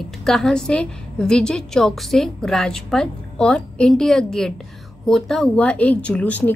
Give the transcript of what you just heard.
कहाँ से? विजय चौक से राजपथ और इंडिया गेट होता हुआ एक जुलूस।